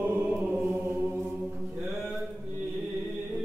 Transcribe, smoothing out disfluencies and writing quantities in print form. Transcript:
Και